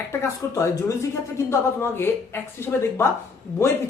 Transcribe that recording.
একটা কাজ করতে হয় জুলজি ক্ষেত্রে কিন্তু আবার তোমাকে এক্স হিসেবে দেখবা বইয়ের।